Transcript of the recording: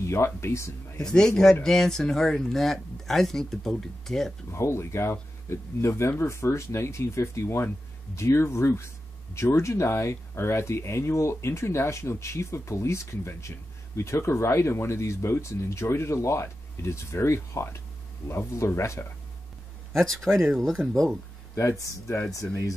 Yacht Basin, Miami, If they got Florida. dancing harder than that, I think the boat would tip. Holy cow. November 1st, 1951. Dear Ruth, George and I are at the annual International Chief of Police Convention. We took a ride in one of these boats and enjoyed it a lot. It is very hot. Love, Loretta. That's quite a looking boat. That's amazing.